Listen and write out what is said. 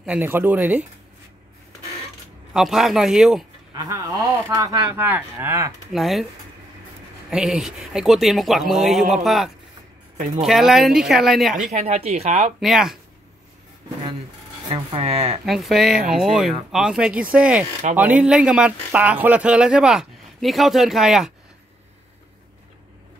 นั่นเนี่ยขอดูหน่อยดิ เอาภาคหน่อยฮิว อ่าฮะอ๋อภาค ไหน ไอ้โกตีนมากวักมือฮิวมาภาค ใส่หมวก clan อะไรนี่ clan อะไรเนี่ย อันนี้ clan ทาจิครับ เนี่ย clan แองแฟร์ อังเฟโอ้ยอ๋ออังเฟกิเซ่ ครับผม อ๋อนี่เล่นกันมาตาคนละ turn แล้วใช่ป่ะ นี่เข้า turn ใครอ่ะ